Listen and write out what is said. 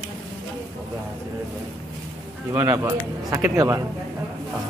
Semoga hasilnya baik. Gimana Pak? Sakit nggak Pak?